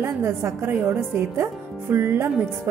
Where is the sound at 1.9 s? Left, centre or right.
Right.